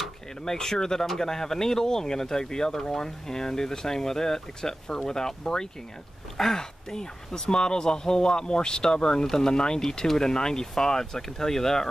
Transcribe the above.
Okay, to make sure that I'm going to have a needle, I'm going to take the other one and do the same with it, except for without breaking it. Ah, damn. This model's a whole lot more stubborn than the 92 to 95s, I can tell you that.